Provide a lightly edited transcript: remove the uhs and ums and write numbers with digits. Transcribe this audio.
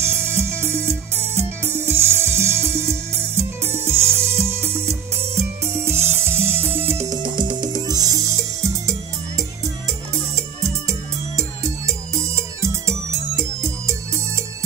(no speech)